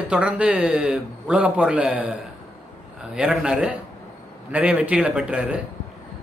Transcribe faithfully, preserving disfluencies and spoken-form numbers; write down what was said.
தொடர்ந்து உலகப் போரில் இறங்கினார், நிறைய வெற்றிகளை பெற்றார்.